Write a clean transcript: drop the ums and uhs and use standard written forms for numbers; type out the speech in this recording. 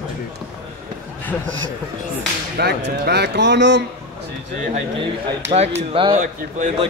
Back to back on him. GG, I gave you the luck. You played like.